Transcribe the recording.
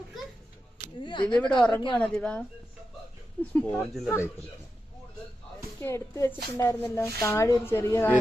ദിവ ഇവിടെ ഉറങ്ങുവാണോ ദിവ? സ്പോഞ്ചുള്ള ടൈപ്പ് എടുക്കണം. എനിക്ക് എടുത്തു വെച്ചിട്ടുണ്ടായിരുന്നല്ലോ താഴെ ഒരു ചെറിയ.